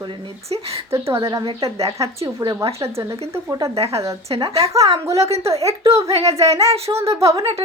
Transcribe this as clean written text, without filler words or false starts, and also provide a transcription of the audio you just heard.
করে নিচ্ছি। তো তোমাদের আমি একটা দেখাচ্ছি উপরে মশলার জন্য কিন্তু পুরোটা দেখা যাচ্ছে না। দেখো আমগুলো কিন্তু একটুও ভেঙে যায় না, সুন্দরভাবে না একটা।